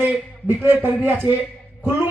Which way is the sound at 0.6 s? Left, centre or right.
Right.